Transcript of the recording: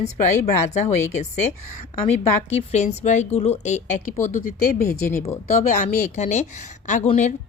Fry ভাজা হয়ে গেছে। আমি বাকি ফ্রেঞ্চ ফ্রাইগুলো এই একই পদ্ধতিতে ভেজে নেব। তবে আমি এখানে আগুনের